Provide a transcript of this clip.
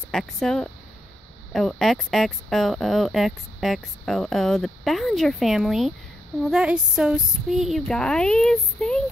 XO, O X X O O X X O O, the Ballinger family. Well, that is so sweet, you guys. Thank